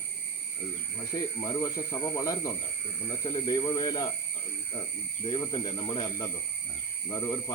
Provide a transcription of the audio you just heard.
പക്ഷേ മറുവശം സഭ വളരുന്നുണ്ട്. എന്നുവെച്ചാൽ ദൈവവേല ദൈവത്തിന്റെ, നമ്മുടെ അല്ലല്ലോ. എന്നാലും ഒരു.